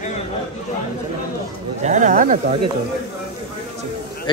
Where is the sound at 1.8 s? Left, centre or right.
Right.